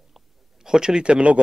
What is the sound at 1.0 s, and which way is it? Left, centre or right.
Speech, right.